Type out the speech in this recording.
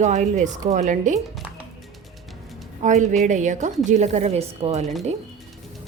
Oil వేసుకోవాలండి. Oil వేడయ్యాక జీలకర్ర వేసుకోవాలండి.